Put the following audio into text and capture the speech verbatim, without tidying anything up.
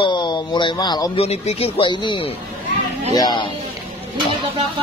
Oh, mulai mahal. Om Joni pikir kok ini. Ya. Ini harga berapa?